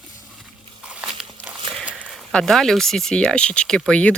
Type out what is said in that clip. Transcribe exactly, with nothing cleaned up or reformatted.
А далі усі ці ящички поїдуть.